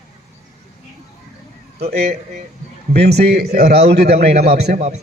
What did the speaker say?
તો એ ભીમસિંહ રાહુલજી તેમને ઇનામ આપશે.